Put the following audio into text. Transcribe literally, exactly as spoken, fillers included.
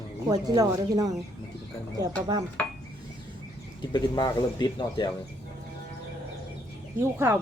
ขวดจิหล่อเด้อพี่น้อง มากินกัน แจ่วปลาบ้าม กินไปกินมาก็เริ่มติดเนาะแจวเนี่ย หิวข้าว